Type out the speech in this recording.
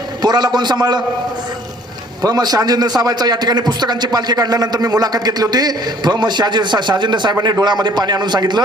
पोराला कोण सांभाळलं? फ.म. शहाजिंदे साहेबांचा या ठिकाणी पुस्तकांची पालखी काढल्यानंतर मी मुलाखत घेतली होती. फ.म. शहाजिंदे साहेबांनी डोळ्यामध्ये पाणी आणून सांगितलं.